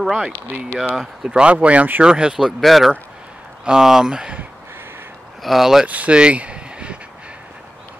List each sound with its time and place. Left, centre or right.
0.0 s speech: centre
1.4 s speech: right
2.3 s speech: centre
5.4 s speech: centre
5.9 s speech: right